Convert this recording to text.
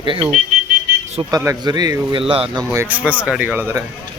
ಇವು super luxury, ಇವು ಎಲ್ಲ ನಮ್ಮ ಎಕ್ಸ್ಪ್ರೆಸ್ ಗಾಡಿಗಳಾದರೆ.